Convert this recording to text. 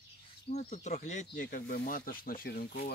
Ну, это трехлетняя, как бы маточно-черенковая.